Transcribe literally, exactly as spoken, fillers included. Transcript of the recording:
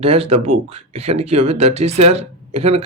Dash the book. এখানে কি হবে? The teacher, এখানে।